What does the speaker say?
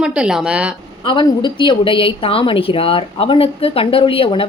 மட்டும் இல்லாம அவன் உடுத்திய உடையை தாம் அணிகிறார். அவனுக்கு கண்டருளிய உணவை.